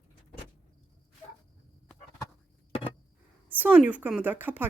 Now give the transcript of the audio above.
Son yufkamı da kapak.